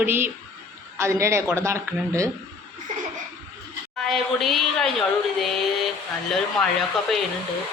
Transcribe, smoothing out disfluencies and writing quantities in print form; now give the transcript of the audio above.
കൂടി അതിന്റെ ഇടയിൽ കൂടെ നടക്കുന്നുണ്ട്. ചായ കൂടി കഴിഞ്ഞോടുകൂടി ഇതേ നല്ലൊരു മഴയൊക്കെ പെയ്യുന്നുണ്ട്.